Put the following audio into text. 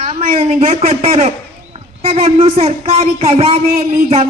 ರಾಮಯ್ಯನಿಗೆ ಕೊಟ್ಟರು. ಅದನ್ನು ಸರ್ಕಾರಿ ಖಜಾನೆಯಲ್ಲಿ ಜಮಾ.